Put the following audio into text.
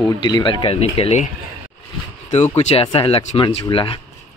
Food deliver करने के लिए। तो कुछ ऐसा है लक्ष्मण झूला।